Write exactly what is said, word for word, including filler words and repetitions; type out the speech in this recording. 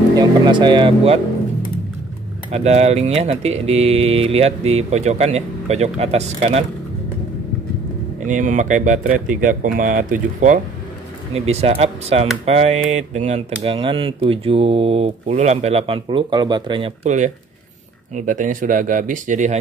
Yang pernah saya buat, ada linknya nanti dilihat di pojokan ya, pojok atas kanan. Ini memakai baterai tiga koma tujuh volt. Ini bisa up sampai dengan tegangan tujuh puluh sampai delapan puluh kalau baterainya full ya. Ini baterainya sudah agak habis, jadi hanya